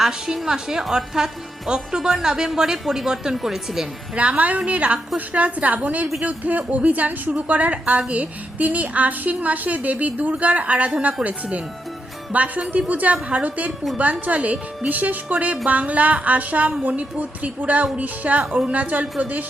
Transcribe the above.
আশ্বিন মাসে অর্থাৎ অক্টোবর নভেম্বরে পরিবর্তন করেছিলেন। রামায়ণে রাক্ষসরাজ রাবণের বিরুদ্ধে অভিযান শুরু করার আগে তিনি আশ্বিন মাসে দেবী দুর্গার আরাধনা করেছিলেন। বাসন্তী পূজা ভারতের পূর্বাঞ্চলে, বিশেষ করে বাংলা, আসাম, মণিপুর, ত্রিপুরা, উড়িষ্যা, অরুণাচল প্রদেশ।